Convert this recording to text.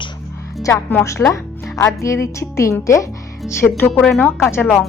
চাট মশলা, আর দিয়ে দিচ্ছি 3টে সেদ্ধ করে নেওয়া কাঁচা লঙ্কা।